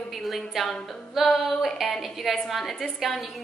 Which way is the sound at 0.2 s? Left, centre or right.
Centre.